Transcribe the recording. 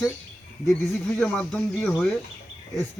যে ডিসি ফিউজের মাধ্যম দিয়ে হয়ে এসপি।